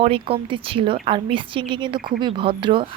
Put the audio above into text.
অনেক কমতি ছিল। আর মিস চিঙ্কি কিন্তু খুবই ভদ্র।